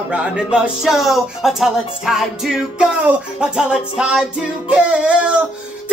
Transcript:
Running the show until it's time to go, until it's time to kill.